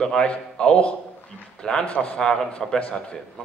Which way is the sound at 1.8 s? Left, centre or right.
Left.